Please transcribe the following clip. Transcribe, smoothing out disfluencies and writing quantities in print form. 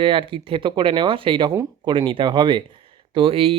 আর কি থেতো করে নেওয়া, সেই রকম করে নিতে হবে। তো এই।